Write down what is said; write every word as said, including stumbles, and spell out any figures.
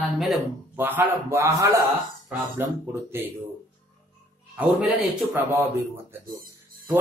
ಮೇಲೆ ಬಹಳ ಬಹಳ ಪ್ರಾಬ್ಲಮ್ ಕೊಡುತ್ತೆ ಇದು. ಅವ್ರ ಮೇಲೆ ಹೆಚ್ಚು ಪ್ರಭಾವ ಬೀರುವಂತದ್ದು.